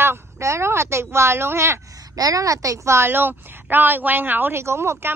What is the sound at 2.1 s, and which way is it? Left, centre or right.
A woman's voice, right.